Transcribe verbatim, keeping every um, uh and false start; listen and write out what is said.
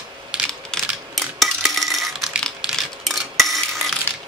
(no speech)